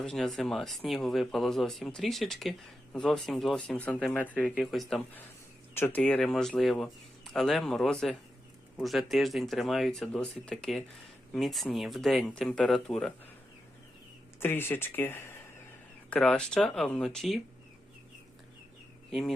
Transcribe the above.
Зима. Снігу випало зовсім трішечки, зовсім зовсім сантиметрів якихось там 4, можливо. Але морози вже тиждень тримаються досить таки міцні. Вдень температура трішечки краща, а вночі і